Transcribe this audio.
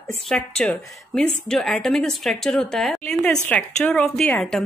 Structure means जो atomic structure होता है, explain the structure of the atom.